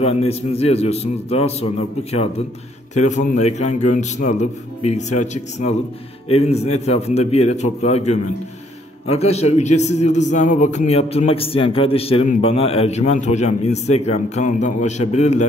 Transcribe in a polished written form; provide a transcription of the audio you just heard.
Anne isminizi yazıyorsunuz. Daha sonra bu kağıdın telefonla ekran görüntüsünü alıp bilgisayar çıktısını alıp evinizin etrafında bir yere toprağa gömün. Arkadaşlar, ücretsiz yıldızname bakımı yaptırmak isteyen kardeşlerim bana Ercüment Hocam Instagram kanalından ulaşabilirler.